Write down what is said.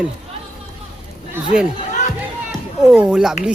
Joel. Oh, lovely.